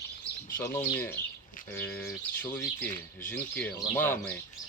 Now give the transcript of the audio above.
Шановні чоловіки, жінки, мами.